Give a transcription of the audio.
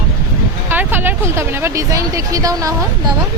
আর colour খুলতে হবে না, এবার ডিজাইন দেখিয়ে দাও না হয় দাদা।